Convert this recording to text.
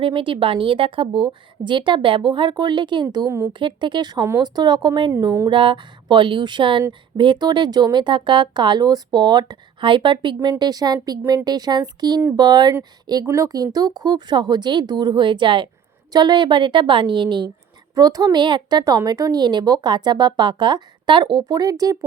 Remedy বানিয়ে দেখাবো, যেটা ব্যবহার করলে কিন্তু মুখের থেকে সমস্ত রকমের নোংরা, পলিউশন, ভেতরে জমে থাকা কালো spot, hyper pigmentation, pigmentation, skin burn এগুলো কিন্তু খুব সহজেই দূর হয়ে যায়। চলো এবার এটা বানিয়ে নিই। প্রথমে একটা টমেটো নিয়ে নেব, কাঁচা বা পাকা। তার ওপরের যে